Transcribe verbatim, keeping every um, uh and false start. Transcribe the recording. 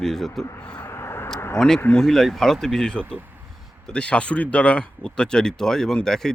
বিশেষত অনেক মহিলাই ভারতে বিশেষত তাদের শাশুড়ির দ্বারা অত্যাচারিত হয় এবং দেখে।